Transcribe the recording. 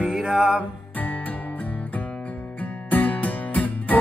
Freedom.